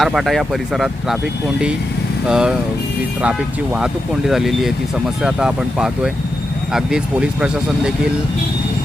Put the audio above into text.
फाटा या परिसरात ट्रॅफिक कोंडी, जी ट्रॅफिकची वाहतूक कोंडी झालेली आहे, ती समस्या आता आपण पाहतोय. अगदीच पोलीस प्रशासन देखील.